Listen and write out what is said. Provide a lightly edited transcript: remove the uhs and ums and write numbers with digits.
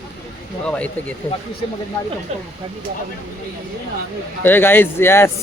बघा भाई, इथं घेतो. ए गाईज, यस.